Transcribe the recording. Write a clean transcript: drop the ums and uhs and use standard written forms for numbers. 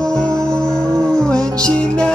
And she